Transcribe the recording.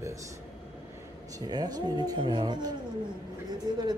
This. So you asked me to come out. No. You gotta.